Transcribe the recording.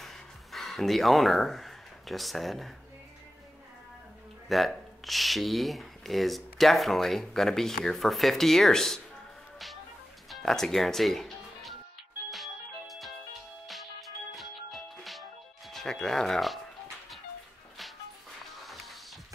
And the owner just said that she is definitely going to be here for 50 years. That's a guarantee. Check that out.